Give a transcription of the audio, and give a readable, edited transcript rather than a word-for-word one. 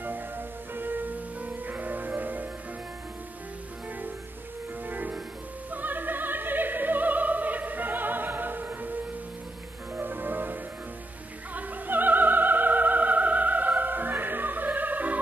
(no speech)